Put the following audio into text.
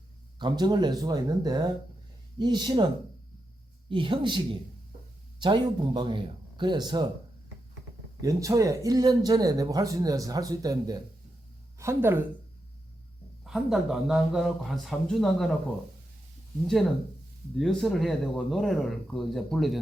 감정을 낼 수가 있는데 이 시는 이 형식이 자유분방해요. 그래서 연초에 1년 전에 내보 할 수 있는 데서 할 수 있다 했는데 한 달도 안 남겨놓고 한 3주 남겨놓고 이제는 리허설을 해야 되고 노래를 이제 불러야.